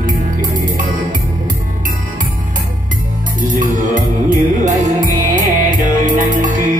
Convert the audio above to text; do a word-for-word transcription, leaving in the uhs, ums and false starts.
Kiều. Dường như anh nghe đời nặng trĩu.